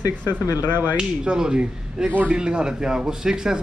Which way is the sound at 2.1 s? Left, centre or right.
Right.